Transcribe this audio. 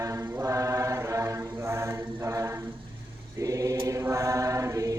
วะรัง คันธัง สีวะลี